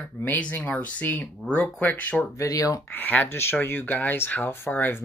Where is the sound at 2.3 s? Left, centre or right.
Left.